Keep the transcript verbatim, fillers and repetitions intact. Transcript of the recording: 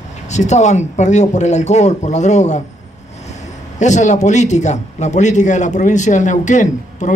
Si estaban perdidos por el alcohol, por la droga. Esa es la política, la política de la provincia de Neuquén.